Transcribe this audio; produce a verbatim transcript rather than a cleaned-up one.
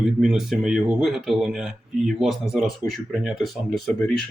Відмінностями його виготовлення. І, власне, зараз хочу прийняти сам для себе рішення.